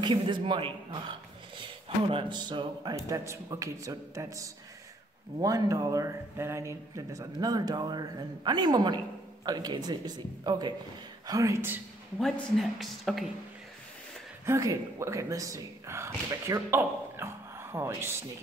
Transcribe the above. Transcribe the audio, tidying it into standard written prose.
Give me this money. Oh, hold on. So that's okay. So that's $1. Then I need. Then there's another dollar, and I need more money. Okay. See. Okay. All right. What's next? Okay. Okay. Okay. Let's see. Get back here. Oh no. Oh, you sneaky.